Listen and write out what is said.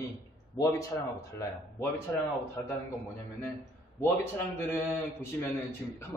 모하비 차량하고 달라요. 모하비 차량하고 다르다는 건 뭐냐면은, 모하비 차량들은 보시면은 지금 한번